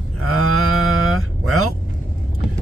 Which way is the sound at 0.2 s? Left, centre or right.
Right.